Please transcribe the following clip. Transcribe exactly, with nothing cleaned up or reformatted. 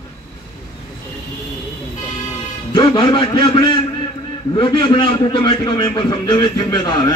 जो घर बैठे अपने, वो भी अपने आप को कमेटी का मेंबर समझे, वे जिम्मेदार हैं।